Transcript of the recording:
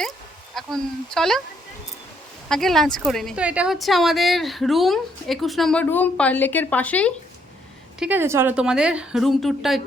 এখন চলো আগে লাঞ্চ করে নিই। তো এটা হচ্ছে আমাদের রুম, 21 নম্বর রুম, লেকের পাশেই। ঠিক আছে, চলো তোমাদের রুম ট্যুরটা।